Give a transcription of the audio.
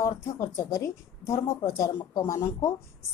ଅର୍ଥ ଖର୍ଚ୍ଚ କରି ଧର୍ମ ପ୍ରଚାରକମାନଙ୍କୁ।